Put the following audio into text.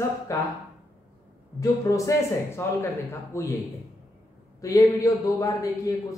सबका जो प्रोसेस है सॉल्व करने का वो यही है। तो ये वीडियो दो बार देखिए, कुछ।